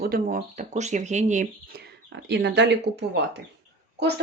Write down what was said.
Будемо також Євгенії і надалі купувати. Коштував.